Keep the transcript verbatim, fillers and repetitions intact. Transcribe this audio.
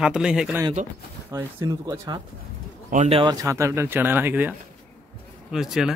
छात ᱞᱤᱧ ᱦᱮᱡ ᱠᱟᱱᱟ ᱱᱤᱛᱚᱜ ᱱᱚᱜᱼᱚᱭ ᱥᱤᱱᱩ ᱛᱟᱠᱚᱣᱟᱜ ᱪᱷᱟᱛ। ᱚᱸᱰᱮ ᱟᱵᱟᱨ ᱪᱷᱟᱛ ᱨᱮ ᱢᱤᱫᱴᱮᱱ ᱪᱮᱬᱮ ᱦᱮᱱᱟᱭ ᱠᱮᱫᱮᱭᱟ, ᱩᱱᱤ ᱪᱮᱬᱮ।